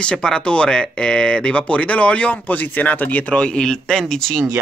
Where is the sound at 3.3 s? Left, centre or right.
Left.